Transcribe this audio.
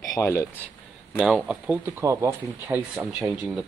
Pilot. Now, I've pulled the carb off in case I'm changing the